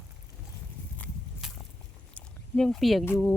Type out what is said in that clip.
ยังเปียกอยู่